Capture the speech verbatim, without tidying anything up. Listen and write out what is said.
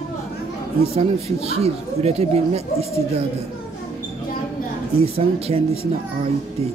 İnsanın fikir üretebilme istidadı insanın kendisine ait değil.